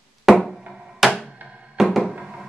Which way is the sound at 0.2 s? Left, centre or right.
Centre.